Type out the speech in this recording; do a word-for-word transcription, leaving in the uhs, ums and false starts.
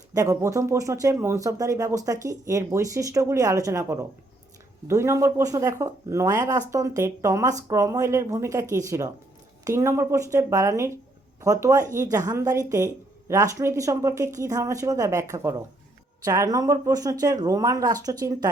দেখো, প্রথম প্রশ্ন হচ্ছে মনসবদারি ব্যবস্থা কি, এর বৈশিষ্ট্যগুলি আলোচনা করো। দুই নম্বর প্রশ্ন দেখো, নয়া রাজতন্ত্রে টমাস ক্রমওয়েলের ভূমিকা কী ছিল? তিন নম্বর প্রশ্ন হচ্ছে বারানির ফতোয়া ই জাহানদারিতে রাষ্ট্রনীতি সম্পর্কে কী ধারণা ছিল তা ব্যাখ্যা করো। চার নম্বর প্রশ্ন হচ্ছে রোমান রাষ্ট্রচিন্তায়।